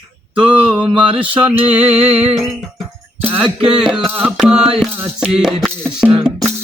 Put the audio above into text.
তোমার সনে একলা পায়াছি রে শ্যাম।